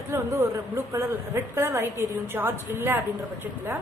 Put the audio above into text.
வந்து ஒரு blue colour red colour light எரியும் சார்ஜ் இல்லை அப்படின்ற பட்சத்தில்.